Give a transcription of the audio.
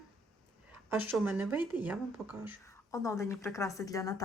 А що в мене вийде, я вам покажу. Оновлені прикраси для Наталі.